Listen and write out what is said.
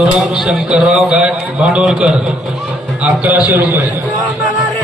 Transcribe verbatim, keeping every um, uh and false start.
शंकरराव गाय भांडवलकर अकराशे रुपये.